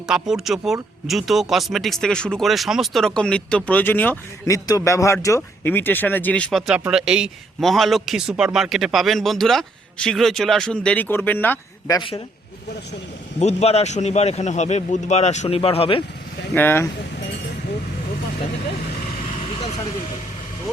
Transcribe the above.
কাপড় চোপড়, জুতো, কসমেটিক্স থেকে শুরু করে সমস্ত রকম নিত্য প্রয়োজনীয়, নিত্য ব্যবহার্য ইমিটেশনের জিনিসপত্র আপনারা এই মহালক্ষ্মী সুপার মার্কেটে পাবেন। বন্ধুরা, শীঘ্রই চলে আসুন, দেরি করবেন না। ব্যবসা বুধবার আর শনিবার এখানে হবে, বুধবার আর শনিবার হবে। বিকাল 3:30।